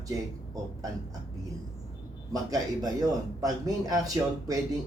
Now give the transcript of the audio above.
Subject of an appeal. Magkaiba yon. Pag main action, pwedeng